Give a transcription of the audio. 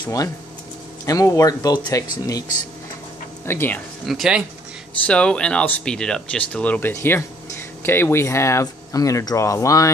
One, and we'll work both techniques again, okay? So, and I'll speed it up just a little bit here. Okay, we have, I'm going to draw a line.